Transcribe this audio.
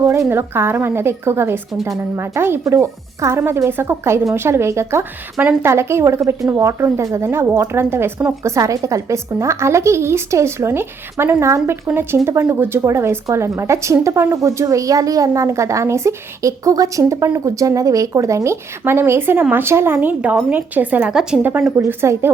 కూడా ఇందులో కారం అనేది ఎక్కువగా వేసుకుంటానన్నమాట. ఇప్పుడు కారం అది వేసాక ఒక 5 నిమిషాలు వేగాక మనం తలకి ఉడకబెట్టిన వాటర్ ఉంటుంది కదండి, ఆ వాటర్ అంతా వేసుకుని ఒక్కసారి అయితే కలిపేసుకున్నా. అలాగే ఈ స్టేజ్లోనే మనం నానబెట్టుకున్న చింతపండు గుజ్జు కూడా వేసుకోవాలన్నమాట. చింతపండు గుజ్జు వేయాలి అన్నాను కదా అనేసి ఎక్కువగా చింతపండు గుజ్జు అన్నది వేయకూడదండి. మనం వేసిన మసాలాని డామినేట్ చేసేలాగా చింతపండు పులుసు అయితే.